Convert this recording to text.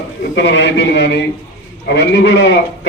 విత్తన రాయితీలు కానీ అవన్నీ కూడా.